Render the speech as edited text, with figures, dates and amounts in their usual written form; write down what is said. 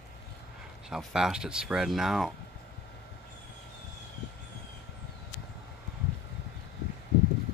That's how fast it's spreading out.